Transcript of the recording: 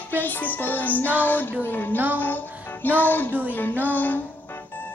Principle, and no, do you know? No, do you know?